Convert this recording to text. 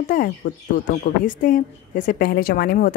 होता है वो तोतों को भेजते हैं। जैसे पहले ज़माने में होता।